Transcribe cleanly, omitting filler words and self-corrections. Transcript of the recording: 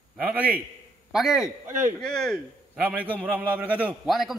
Selamat pagi. Pagi. Pagi. Pagi. Assalamualaikum warahmatullahi wabarakatuh. Waalaikumsalam.